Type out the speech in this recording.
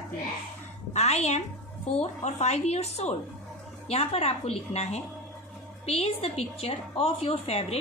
I am 4 or 5 years old. यहाँ पर आपको लिखना है, paste the picture of your favourite.